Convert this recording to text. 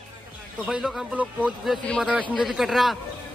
तो भाई लोग हम लोग पहुंच गए श्री माता वैष्णो देवी कटरा।